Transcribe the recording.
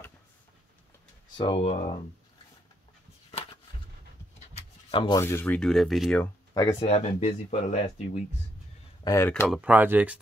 So I'm going to just redo that video. Like I said, I've been busy for the last 3 weeks. I had a couple of projects.